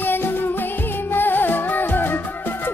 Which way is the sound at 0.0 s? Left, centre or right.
Left.